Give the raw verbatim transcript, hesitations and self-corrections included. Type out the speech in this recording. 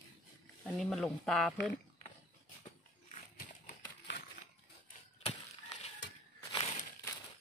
อันนี้มันหลงตาเพื่อน